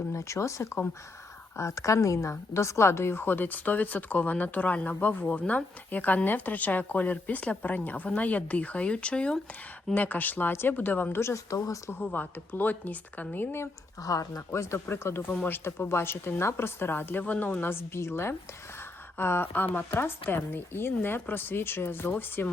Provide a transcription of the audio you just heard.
Начосиком тканина. До складу її входить 100% натуральна бавовна, яка не втрачає колір після прання. Вона є дихаючою, не кашлаті, буде вам дуже довго слугувати. Плотність тканини гарна. Ось, до прикладу, ви можете побачити на простирадлі, воно у нас біле, а матрас темний і не просвічує зовсім.